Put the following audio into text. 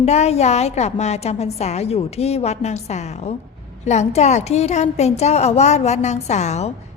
ได้ย้ายกลับมาจำพรรษาอยู่ที่วัดนางสาว หลังจากที่ท่านเป็นเจ้าอาวาสวัดนางสาว